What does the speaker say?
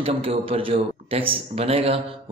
Income के ऊपर जो टैक्स बनेगा।